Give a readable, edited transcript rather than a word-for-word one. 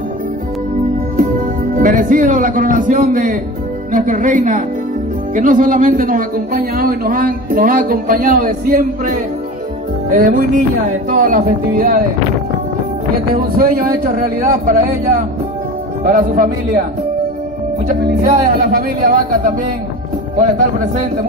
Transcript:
Merecido la coronación de nuestra reina, que no solamente nos acompaña hoy, nos ha acompañado de siempre, desde muy niña, en todas las festividades. Y este es un sueño hecho realidad para ella, para su familia. Muchas felicidades a la familia Vaca también por estar presente.